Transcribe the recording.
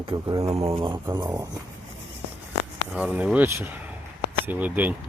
Україномовного каналу. Гарний вечір. Цілий день.